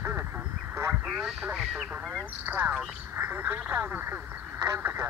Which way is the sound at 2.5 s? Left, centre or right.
Right.